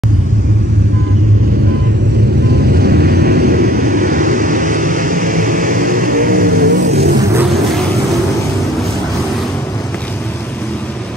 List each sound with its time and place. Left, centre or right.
2.6 s vehicle: right